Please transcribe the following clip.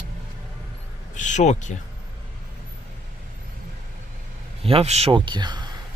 В шоке. Я в шоке.